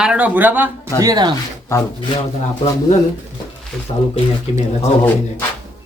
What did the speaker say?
આરડો ભૂરાબા જીએ તાણા. સારું. લે હવે તને આપણા બોલે ને તો ચાલુ કરી નાખી મહેનત ચાલુ કરી નાખી.